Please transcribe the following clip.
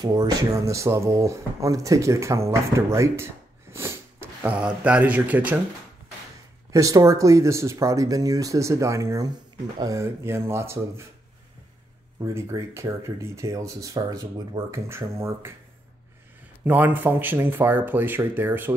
Floors here on this level. I want to take you kind of left to right. That is your kitchen. Historically, this has probably been used as a dining room. Again, lots of really great character details as far as the woodwork and trim work. Non-functioning fireplace right there. So